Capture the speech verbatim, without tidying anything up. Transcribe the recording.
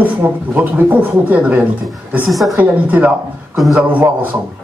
retrouver confronté à une réalité. Et c'est cette réalité-là que nous allons voir ensemble.